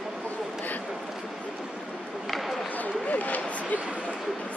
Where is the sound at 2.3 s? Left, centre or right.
Centre.